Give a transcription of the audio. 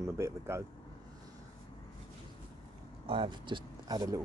A bit of a go. I have just had a little